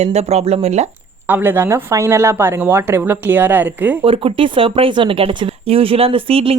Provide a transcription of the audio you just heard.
எந்த ப்ராப்ளமும் இல்லை. அவ்வளோதாங்க. ஃபைனலாக பாருங்கள், வாட்டர் எவ்வளோ கிளியராக இருக்குது. ஒரு குட்டி சர்ப்ரைஸ் ஒன்று கிடச்சிது. யூஸ்வலாக அந்த சீட்லிங்.